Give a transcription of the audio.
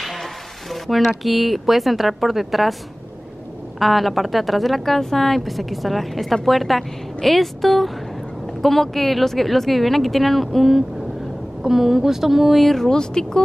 Bueno, aquí puedes entrar por detrás, a la parte de atrás de la casa. Y pues aquí está esta puerta. Esto, como que los que viven aquí tienen un gusto muy rústico.